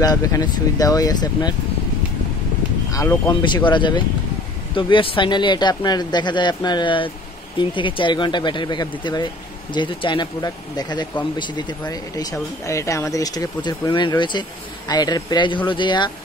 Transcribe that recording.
এখানে সুইচ দেওয়াই আছে, আপনার আলো কম বেশি করা যাবে। তো ভিউয়ার্স, ফাইনালি এটা আপনার দেখা যায় আপনার 3 থেকে 4 ঘন্টা ব্যাটারি ব্যাকআপ দিতে পারে। যেহেতু চায়না প্রোডাক্ট, দেখা যায় কম বেশি দিতে পারে, এটাই স্বাভাবিক। আর এটা আমাদের স্টকে প্রচুর পরিমাণে রয়েছে। আর এটার প্রাইস হলো যে